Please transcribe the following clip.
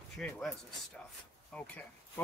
Gee whiz, this stuff. Okay.